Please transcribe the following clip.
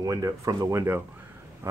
From the window.